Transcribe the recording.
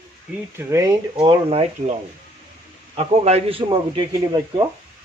It rained all night long. আকৌ গাই দিছোঁ মই গোটেইখিনি বাক্য।